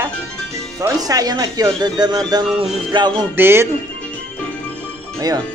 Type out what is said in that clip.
Só ensaiando aqui, ó, dando uns graus no dedo. Aí, ó.